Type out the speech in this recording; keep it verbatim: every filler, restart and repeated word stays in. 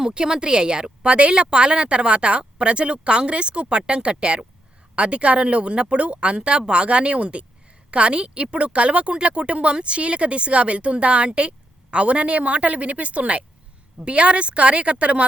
ముఖ్యమంత్రి అయ్యారు. పదేళ్ల పాలన తర్వాత ప్రజలు కాంగ్రెస్కు పట్టం కట్టారు. అధికారంలో ఉన్నప్పుడు అంతా బాగానే ఉంది. కానీ ఇప్పుడు కల్వకుంట్ల కుటుంబం చీలిక దిశగా వెళ్తుందా అంటే అవుననే మాటలు వినిపిస్తున్నాయి. బీఆర్ఎస్ కార్యకర్తలు.